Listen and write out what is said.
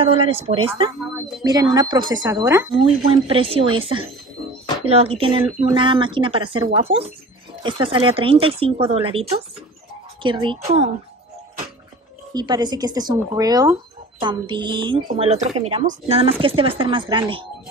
Dólares por esta. Miren, una procesadora. Muy buen precio esa. Y luego aquí tienen una máquina para hacer waffles. Esta sale a 35 dolaritos. Qué rico. Y parece que este es un grill también, como el otro que miramos. Nada más que este va a estar más grande.